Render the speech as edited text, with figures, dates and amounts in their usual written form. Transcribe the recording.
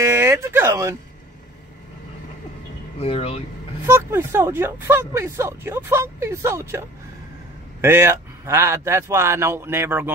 It's coming. Literally. Fuck me, soldier. Fuck me, soldier. Fuck me, soldier. Yeah, that's why I don't never